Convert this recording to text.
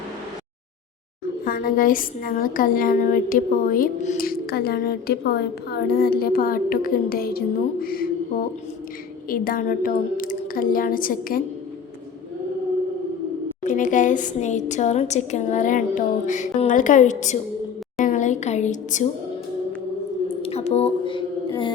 ആണ് ഗൈസ്, ഞങ്ങൾ കല്യാണ വീട്ടിൽ പോയി. കല്യാണ വീട്ടിൽ പോയപ്പോൾ അവിടെ നല്ല പാട്ടൊക്കെ ഉണ്ടായിരുന്നു. അപ്പോൾ ഇതാണ് കേട്ടോ കല്യാണ ചെക്കൻ. പിന്നെ ഗൈസ്, നെയ്ച്ചോറും ചിക്കൻ കറിയാണ് കേട്ടോ ഞങ്ങൾ കഴിച്ചു. അപ്പോൾ.